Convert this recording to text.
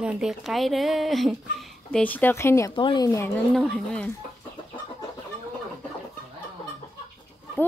Để cái đó để chị tao khen nhà bao lên nhà nó ngon hả?